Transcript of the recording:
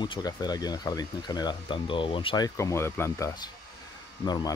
Mucho que hacer aquí en el jardín en general, tanto bonsáis como de plantas normales.